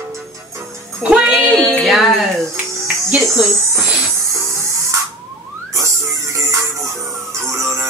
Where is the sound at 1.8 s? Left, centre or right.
Centre.